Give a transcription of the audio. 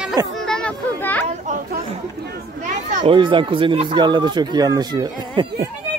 Oynamasından okulda. O yüzden kuzeni Rüzgar'la da çok iyi anlaşıyor.